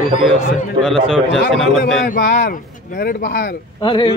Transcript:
की ओर से पहला shot Jersey number 10। बाहर, डायरेक्ट बाहर। अरे।